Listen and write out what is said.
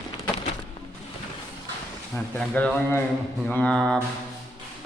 Tinanggal ko yung mga.